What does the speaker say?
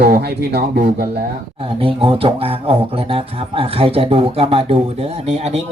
ให้พี่น้องดูกันแล้ว นี่งูจงอางออกเลยนะครับใครจะดูก็มาดูเด้ออันนี้